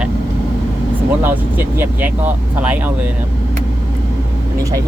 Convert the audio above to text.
สมมติเราขี้เกียจเหยียบแยกก็สไลด์เอาเลยนะครับ อันนี้ใช้